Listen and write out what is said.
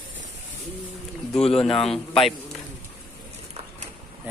Dulo ng pipe.